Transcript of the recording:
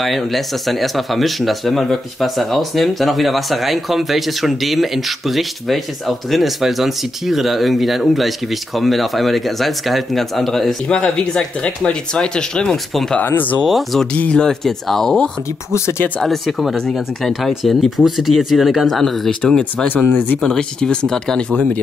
Rein und lässt das dann erstmal vermischen, dass wenn man wirklich Wasser rausnimmt, dann auch wieder Wasser reinkommt, welches schon dem entspricht, welches auch drin ist, weil sonst die Tiere da irgendwie in ein Ungleichgewicht kommen, wenn auf einmal der Salzgehalt ein ganz anderer ist. Ich mache, wie gesagt, direkt mal die zweite Strömungspumpe an. So, die läuft jetzt auch. Und die pustet jetzt alles hier, guck mal, das sind die ganzen kleinen Teilchen. Die pustet die jetzt wieder in eine ganz andere Richtung. Jetzt weiß man, sieht man richtig, die wissen gerade gar nicht, wohin mit ihrem